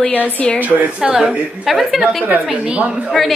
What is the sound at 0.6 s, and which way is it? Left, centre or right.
Speech, right.